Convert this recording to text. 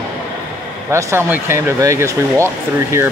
Last time we came to Vegas, we walked through here.